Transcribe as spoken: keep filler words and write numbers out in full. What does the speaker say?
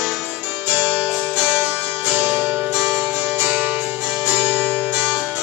(no speech)